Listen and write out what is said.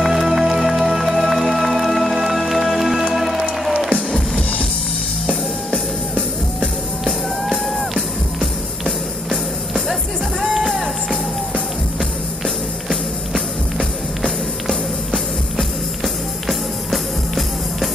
Let's see some hands.